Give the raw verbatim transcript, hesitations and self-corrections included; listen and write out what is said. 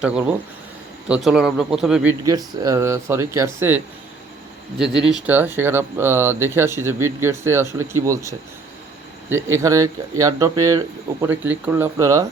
করব। তো চলুন, আমরা প্রথমে বিটগেটস, সরি, ক্যাটসে যে জিনিসটা সেখানে দেখে আসি যে বিটগেটসে আসলে কি বলছে। যে এখানে এয়ারড্রপের উপরে ক্লিক করলে আপনারা।